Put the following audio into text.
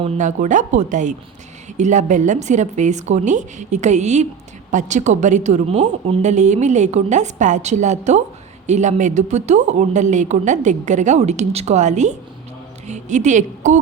ఉన్నా కూడా పోతాయి. ఇలా బెల్లం సిరప్ వేసుకొని ఇక ఈ పచ్చి కొబ్బరి తురుము ఉండలేమీ లేకుండా స్పాచులాతో ఇలా మెదుపుతూ ఉండలు లేకుండా దగ్గరగా ఉడికించుకోవాలి. ఇది ఎక్కువ.